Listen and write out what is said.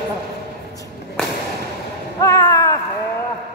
Ah, elah.